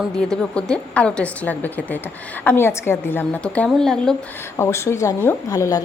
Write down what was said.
দিয়ে দেবে উপর দিয়ে, আরও টেস্ট লাগবে খেতে। এটা আমি আজকে আর দিলাম না। তো কেমন লাগলো অবশ্যই জানিও, ভালো লাগলে।